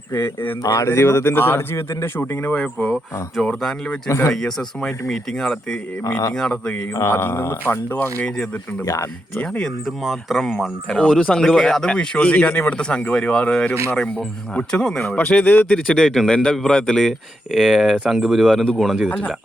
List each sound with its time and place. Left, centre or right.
0.1 s speech: left
0.6 s speech: left
0.9 s speech: left
2.1 s speech: left
3.4 s speech: centre
6.1 s speech: left
6.3 s speech: centre
7.1 s speech: left
9.4 s speech: centre
9.8 s speech: centre
10.9 s speech: centre
15.9 s speech: centre